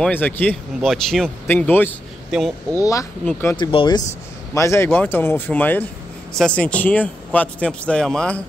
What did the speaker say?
Aqui, um botinho, tem dois, tem um lá no canto igual esse, mas é igual, então não vou filmar ele. Sessentinha, 4 tempos da Yamaha.